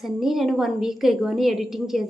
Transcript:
అన్నీ నేను 1 week ఎగోని editing చేసి.